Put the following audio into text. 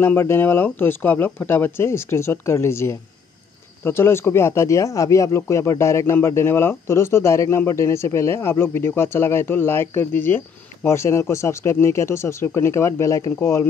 Number देने वाला हूँ, तो इसको आप लोग फटाफट से स्क्रीनशॉट कर लीजिए। तो चलो इसको भी हटा दिया। अभी आप लोग को यहाँ पर डायरेक्ट नंबर देने वाला हूँ। तो दोस्तों डायरेक्ट नंबर देने से पहले आप लोग वीडियो को अच्छा लगा है तो लाइक कर दीजिए और चैनल को सब्सक्राइब नहीं किया तो सब्सक्राइब करने के बाद बेल आइकन को ऑल।